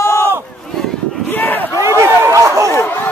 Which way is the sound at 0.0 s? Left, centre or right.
Left.